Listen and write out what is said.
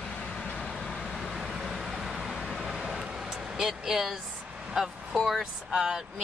It is, of course,